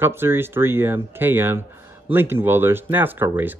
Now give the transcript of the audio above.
Cup Series, 3M, KM, Lincoln Welders, NASCAR Race.